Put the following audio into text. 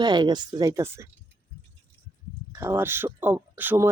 হয়ে গেছে, যাইতাছে। খাওয়ার সময়।